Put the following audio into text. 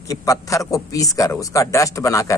कि पत्थर को पीसकर उसका डस्ट बनाकर।